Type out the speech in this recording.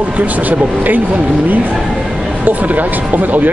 De kunstenaars hebben op een of andere manier, of met de Rijks of met al die.